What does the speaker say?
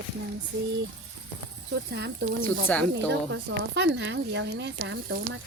14 ชุดสามตัวนี่ ชุดสามตัว บอกธกสฟันหางเดียวให้แน่สามตัวมา